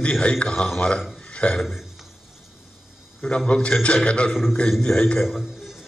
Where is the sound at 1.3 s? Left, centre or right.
Left.